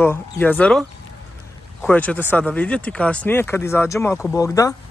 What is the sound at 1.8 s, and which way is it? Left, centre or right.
Speech, centre.